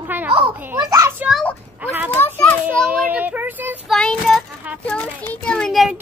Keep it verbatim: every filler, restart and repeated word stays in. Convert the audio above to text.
Oh, what's that show? What's, what's that show where the persons find the Tostitos and they're